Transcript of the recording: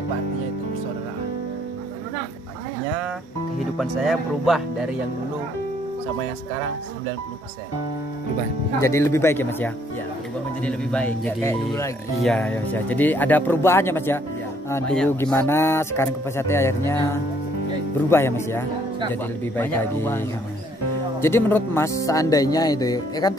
Artinya itu persaudaraan. Akhirnya kehidupan saya berubah dari yang dulu sama yang sekarang 90%. Berubah menjadi lebih baik ya Mas ya? Ya, berubah menjadi lebih baik. Jadi kayak dulu lagi. Iya ya Mas ya. Jadi ada perubahannya Mas ya. Ya, dulu gimana, sekarang ke PSHT akhirnya berubah ya Mas ya. Jadi lebih baik lagi. Banyak perubahan. Jadi menurut Mas seandainya itu ya kan.